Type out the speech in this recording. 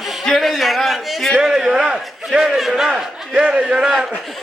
Quiere llorar, quiere llorar, quiere llorar, quiere llorar.